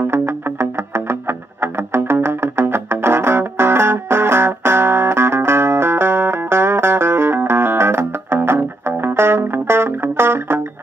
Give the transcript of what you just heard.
(no speech)